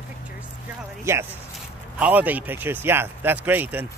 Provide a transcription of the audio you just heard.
Pictures, your holiday Yes. pictures. Holiday pictures. Yeah, that's great. And